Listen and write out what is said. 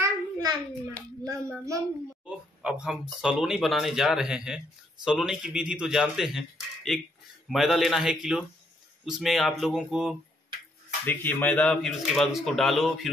तो अब हम सलोनी बनाने जा रहे हैं। सलोनी की विधि तो जानते हैं। एक मैदा लेना है 1 किलो, उसमें आप लोगों को देखिए मैदा, फिर उसके बाद उसको डालो, फिर।